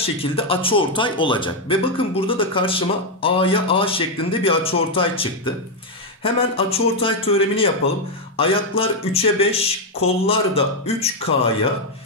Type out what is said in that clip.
Şekilde açıortay olacak. Ve bakın burada da karşıma A'ya A şeklinde bir açıortay çıktı. Hemen açıortay teoremini yapalım. Ayaklar 3'e 5, kollar da 3K'ya.